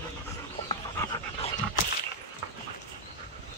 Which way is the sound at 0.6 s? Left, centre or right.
Centre.